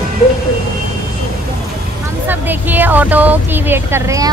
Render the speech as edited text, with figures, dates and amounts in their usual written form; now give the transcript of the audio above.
हम सब देखिए ऑटो की वेट कर रहे हैं।